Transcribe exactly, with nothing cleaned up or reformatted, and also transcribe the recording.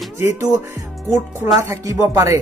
যিহেতু কোৰ্ট খোলা থাকিব পাৰে।